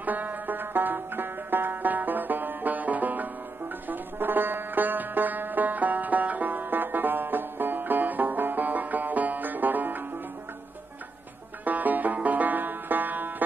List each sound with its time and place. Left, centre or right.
0.0 s music: right
3.9 s banjo: right
11.6 s banjo: right